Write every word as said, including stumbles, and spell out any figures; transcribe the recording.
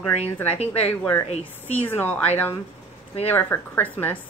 Walgreens, and I think they were a seasonal item. I think they were for Christmas.